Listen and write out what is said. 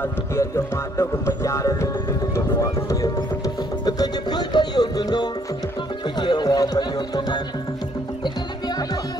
Kë cï piööc ba yök tënou, kë cie wɔ ba yök tënɛn.